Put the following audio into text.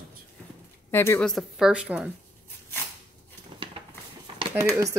Maybe it was the first one. Maybe it was the